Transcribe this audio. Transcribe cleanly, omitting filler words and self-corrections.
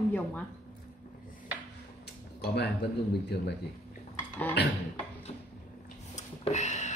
Dùng hả? Có mà, vẫn dùng bình thường mà chị. À.